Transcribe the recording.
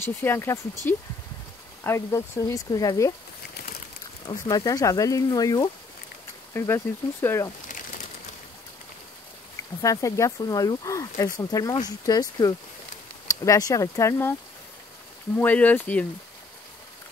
J'ai fait un clafoutis avec d'autres cerises que j'avais. Ce matin, j'ai avalé le noyau. Je passais tout seul. Enfin, faites gaffe aux noyaux. Elles sont tellement juteuses que la chair est tellement moelleuse et